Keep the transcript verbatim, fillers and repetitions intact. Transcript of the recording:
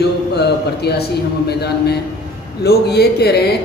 जो प्रत्याशी हैं वो मैदान में, लोग ये कह रहे हैं।